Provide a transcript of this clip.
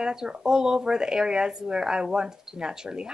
Highlighter all over the areas where I want to naturally.